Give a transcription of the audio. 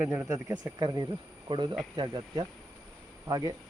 ಅಂತ ಹೇಳಿದ್ರೆ ಅದಕ್ಕೆ ಸಕ್ಕರೆ ನೀರು ಕೊಡೋದು ಅತ್ಯಗತ್ಯ. ಹಾಗೆ.